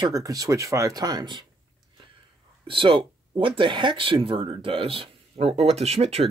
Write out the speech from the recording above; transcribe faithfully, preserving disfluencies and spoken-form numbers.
Circuit could switch five times. So what the hex inverter does, or, or what the Schmitt trigger